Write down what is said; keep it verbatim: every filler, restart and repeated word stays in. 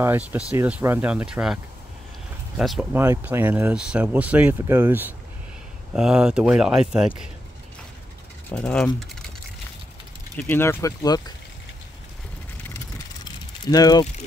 Guys to see this run down the track. That's what my plan is. So we'll see if it goes uh, the way that I think. But um, give you another quick look. You know,